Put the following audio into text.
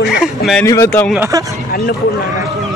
मैं नहीं बताऊंगा। अन्नपूर्णा।